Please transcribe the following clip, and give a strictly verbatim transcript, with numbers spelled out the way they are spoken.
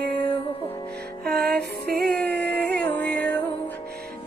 You, I feel you.